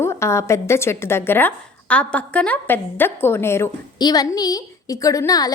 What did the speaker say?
ఆ పెద్ద చెట్టు దగ్గర, ఆ పక్కన పెద్ద కోనేరు. ఇవన్నీ ఇక్కడున్న.